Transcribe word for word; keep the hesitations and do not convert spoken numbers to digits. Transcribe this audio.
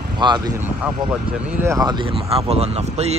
هذه المحافظة الجميلة، هذه المحافظة النفطية.